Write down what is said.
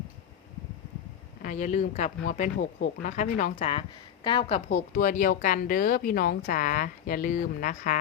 อย่าลืมกลับหัวเป็น 66 นะคะ พี่น้องจ๋า9กับ 6 ตัวเดียวกันเด้อพี่น้องจ๋าอย่าลืมนะคะ